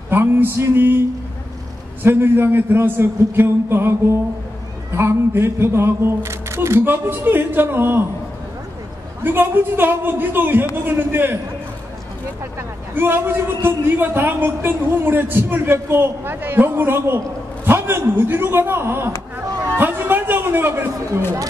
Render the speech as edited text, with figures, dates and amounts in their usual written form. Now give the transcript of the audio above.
당신이 새누리당에 들어와서 국회의원도 하고 당 대표도 하고 또 누가 아버지도 했잖아. 누가 아버지도 하고 니도 해먹었는데 그 아버지부터 네가 다 먹던 우물에 침을 뱉고 욕을 하고 가면 어디로 가나? 가지 말자고 내가 그랬어요.